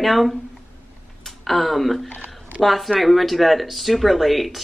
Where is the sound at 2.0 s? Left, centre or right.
Left.